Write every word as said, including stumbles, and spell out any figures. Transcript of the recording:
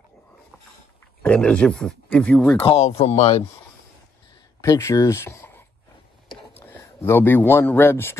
And as if, if you recall from my pictures, there'll be one red